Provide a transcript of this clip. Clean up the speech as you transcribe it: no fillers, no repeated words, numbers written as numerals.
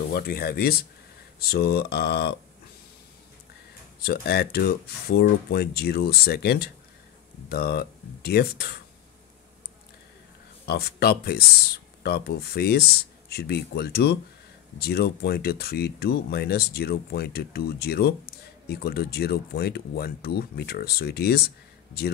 So what we have is, so at 4.0 second, the depth of top face should be equal to 0.32 minus 0.20 equal to 0.12 meters. So it is 0.